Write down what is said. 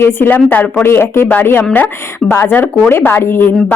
গেছিলাম। তারপরে একেবারে আমরা বাজার করে বাড়ি।